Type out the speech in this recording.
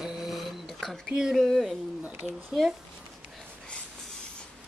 And the computer and nothing here.